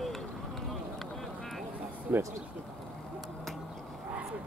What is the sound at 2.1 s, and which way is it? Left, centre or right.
Speech, right.